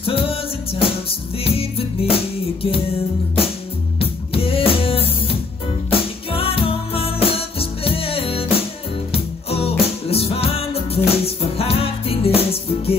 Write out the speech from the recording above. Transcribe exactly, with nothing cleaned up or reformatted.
Closing time, so leave with me again. Yeah, you got all my love to spend. Oh, let's find a place for happiness begin.